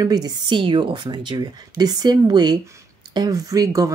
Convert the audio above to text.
Is the CEO of Nigeria. The same way every governor.